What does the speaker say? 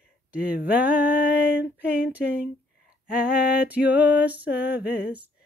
Divine painting at your service.